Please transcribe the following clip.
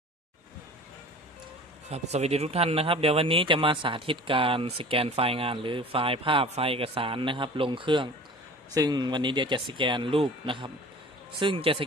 ครับสวัสดีทุกท่านนะครับ เดี๋ยววันนี้จะมาสาธิตการสแกนไฟล์งานหรือไฟล์ภาพไฟล์เอกสารนะครับ ลงเครื่อง ซึ่งวันนี้เดี๋ยวจะสแกนรูปนะครับ ซึ่งจะส